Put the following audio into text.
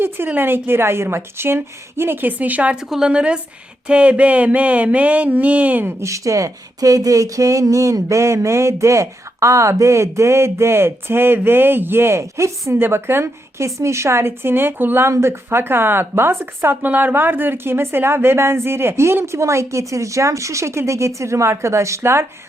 Getirilen ekleri ayırmak için yine kesme işareti kullanırız. T, B, M, M, N'in, işte T, D, K, N'in, B, M, D, A, B, D, D, T, V, Y. Hepsinde bakın kesme işaretini kullandık. Fakat bazı kısaltmalar vardır ki mesela ve benzeri. Diyelim ki buna ek getireceğim. Şu şekilde getiririm arkadaşlar.